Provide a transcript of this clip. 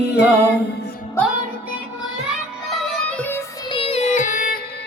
পড়তে কোরআন বলে বিসমিল্লাহ।